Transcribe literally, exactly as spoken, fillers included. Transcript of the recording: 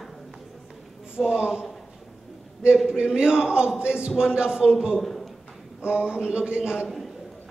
For the premiere of this wonderful book. Oh, I'm looking at.